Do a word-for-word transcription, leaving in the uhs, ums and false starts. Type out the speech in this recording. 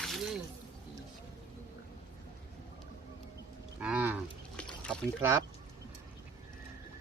อ่า ขอบคุณครับ